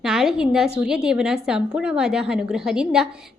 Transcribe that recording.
ನಾಳೆಯಿಂದ ಸೂರ್ಯದೇವನ ಸಂಪೂರ್ಣವಾದ ಅನುಗ್ರಹದಿಂದ.